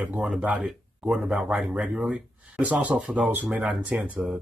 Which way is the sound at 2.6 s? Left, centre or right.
Right.